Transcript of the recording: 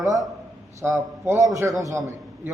కూడా పూలాభిషేకం స్వామి. ఈ